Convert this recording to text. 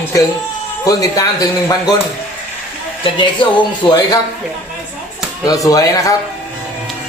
ถึงคนติดตามถึง 1,000 คน จะแจกเสื้อวงสวยครับ ตัวสวยนะครับ